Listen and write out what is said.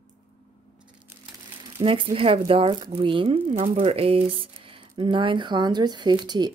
Next we have dark green, number is 958.